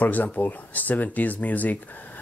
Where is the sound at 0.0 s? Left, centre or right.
Left.